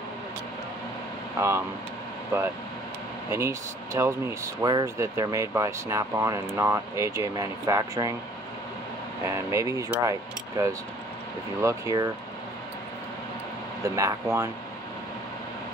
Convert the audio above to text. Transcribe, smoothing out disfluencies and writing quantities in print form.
And he tells me, he swears that they're made by Snap-on and not AJ Manufacturing. And maybe he's right, because if you look here, the Mac one,